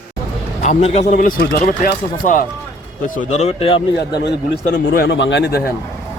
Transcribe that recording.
আপনার কাছে না বলে সৌদি আরবের টেয়া আছে চাচা, তো সৌদি আরবের টেয়া আপনি ইয়াদ দেন, ওই যে গুলিস্তানে মুরো এন বাঙানি দেখেন।